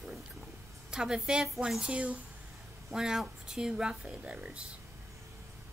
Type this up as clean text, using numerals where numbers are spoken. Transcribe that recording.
Top of fifth, 1-2, 1 out, 2 Rafael Devers.